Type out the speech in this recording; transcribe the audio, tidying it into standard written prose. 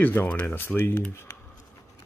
He's going in a sleeve.